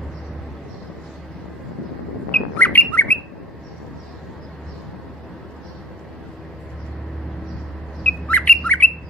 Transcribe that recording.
(no speech)